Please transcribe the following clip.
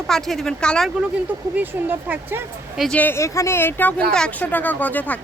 পাঠিয়ে দিবেন। কালারগুলো কিন্তু খুবই সুন্দর থাকছে। এই যে এখানে এটাও কিন্তু 100 টাকা গজে থাকছে।